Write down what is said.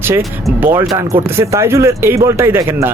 বল turn করতেছে। তাইজুলের এই বলটাই দেখেন না।